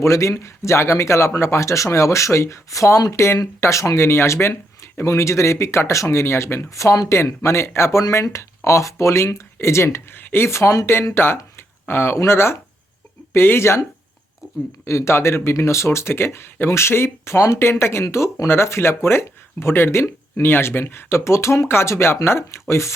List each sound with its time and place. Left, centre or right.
0.0 s speech: left
7.3 s speech: left
14.4 s a sound: left
14.8 s speech: left